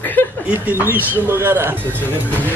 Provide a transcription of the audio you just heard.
Itin mish në llogara. Se që vetë.